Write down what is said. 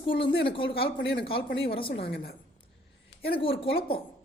ஸ்கூல்லேருந்து எனக்கு கால் பண்ணி வர சொன்னாங்க. என்ன எனக்கு ஒரு குழப்பம்.